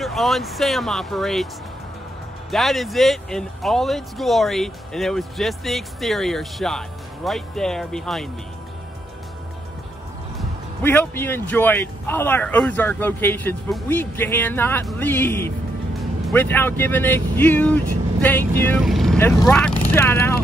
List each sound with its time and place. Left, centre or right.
0.0 s speech: centre
2.5 s speech: centre
10.3 s speech: centre